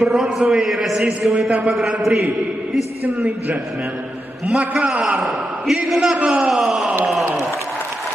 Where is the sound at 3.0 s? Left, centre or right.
Right; by 5.1 s centre.